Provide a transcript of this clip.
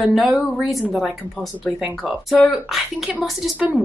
For no reason that I can possibly think of. So I think it must have just been